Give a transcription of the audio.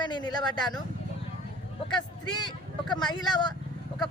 నేను నిలబడ్డాను. ఒక స్త్రీ, ఒక మహిళ, ఒక